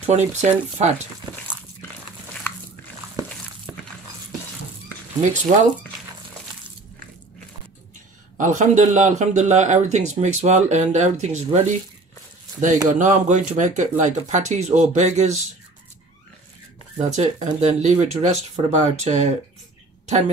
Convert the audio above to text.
20% fat. Mix well. Alhamdulillah, alhamdulillah, everything's mixed well and everything's ready. There you go. Now I'm going to make it like a patties or burgers. That's it. And then leave it to rest for about 10 minutes.